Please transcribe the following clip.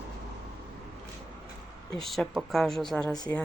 І ще покажу зараз я.